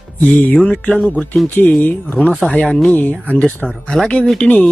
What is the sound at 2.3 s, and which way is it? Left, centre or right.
Speech, centre.